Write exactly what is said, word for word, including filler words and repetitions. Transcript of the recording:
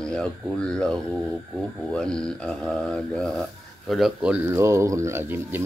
Yakul lahu kufuwan ahad. Sadaqallahul azim.